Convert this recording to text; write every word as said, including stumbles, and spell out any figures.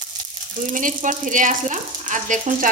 দুই মিনিট পর ফিরে আসলাম, আর দেখুন।